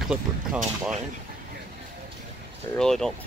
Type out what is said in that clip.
Clipper combine. I really don't